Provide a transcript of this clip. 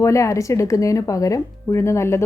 അതുപോലെ അരച്ചെടുക്കുന്നതിന് പകരം ഉഴുന്ന് നല്ലത്.